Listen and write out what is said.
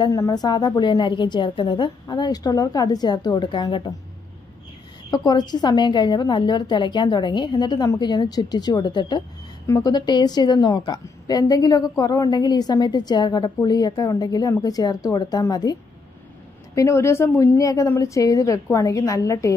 നമ്മൾ സാധാ പുളി തന്നെ ആയിരിക്കും ചേർക്കുന്നത്. അത് ഇഷ്ടമുള്ളവർക്ക് അത് ചേർത്ത് കൊടുക്കാം കേട്ടോ. അപ്പോൾ കുറച്ച് സമയം കഴിഞ്ഞപ്പോൾ നല്ലപോലെ തിളയ്ക്കാൻ തുടങ്ങി. എന്നിട്ട് നമുക്ക് ഇതൊന്ന് ചുറ്റിച്ച് കൊടുത്തിട്ട് നമുക്കൊന്ന് ടേസ്റ്റ് ചെയ്ത് നോക്കാം. ഇപ്പോൾ എന്തെങ്കിലുമൊക്കെ കുറവുണ്ടെങ്കിൽ ഈ സമയത്ത് ചേർക്കട്ടെ. പുളിയൊക്കെ ഉണ്ടെങ്കിൽ നമുക്ക് ചേർത്ത് കൊടുത്താൽ മതി. പിന്നെ ഒരു ദിവസം മുന്നേയൊക്കെ നമ്മൾ ചെയ്ത് വെക്കുവാണെങ്കിൽ നല്ല ടേസ്റ്റ്.